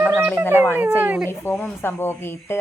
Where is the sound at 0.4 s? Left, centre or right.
Left.